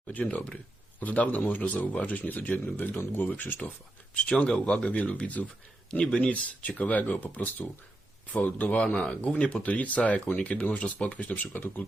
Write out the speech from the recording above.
Dzień dobry. Od dawna można zauważyć niecodzienny wygląd głowy Krzysztofa. Przyciąga uwagę wielu widzów. Niby nic ciekawego, po prostu fałdowana, głównie potylica, jaką niekiedy można spotkać na przykład u.